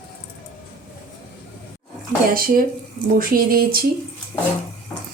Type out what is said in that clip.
গ্যাসে বসিয়ে দিয়েছি।